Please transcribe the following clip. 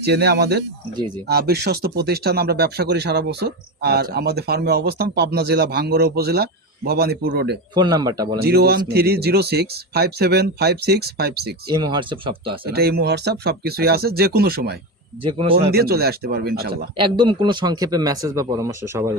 চেনে আমাদের। জি জি। বিশ্বস্ত প্রতিষ্ঠান, আমরা ব্যবসা করি সারা বছর। আর আমাদের ফার্মের অবস্থান পাবনা জেলা, ভাঙ্গুড়া উপজেলা, ভবানীপুর রোডে। ফোন নাম্বারটা বলেন। 01306575656। ইমো হোয়াটসঅ্যাপ সব তো আছে? এটা ইমো হোয়াটসঅ্যাপ সবকিছুই আছে, যে কোনো সময় যে কোনো ফোন দিয়ে চলে আসতে পারবে ইনশাল্লাহ। একদম কোনো সংক্ষেপে মেসেজ বা পরামর্শ সবার।